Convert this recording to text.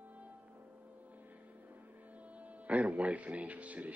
I had a wife in Angel City.